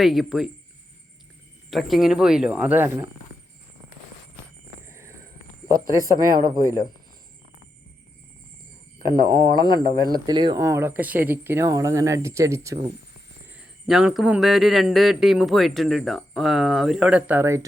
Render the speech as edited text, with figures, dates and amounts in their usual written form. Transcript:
വൈകിപ്പോയി. ട്രക്കിങ്ങിന് പോയില്ലോ, അത് കാരണം. അപ്പോൾ അത്രയും സമയം അവിടെ പോയില്ലോ. കണ്ടോ ഓളം കണ്ടോ, വെള്ളത്തിൽ ഓളമൊക്കെ ശരിക്കും ഓളം അങ്ങനെ അടിച്ചടിച്ച് പോകും. ഞങ്ങൾക്ക് മുമ്പേ ഒരു 2 ടീം പോയിട്ടുണ്ട് കേട്ടോ. അവരവിടെ എത്താറായിട്ടുണ്ട്.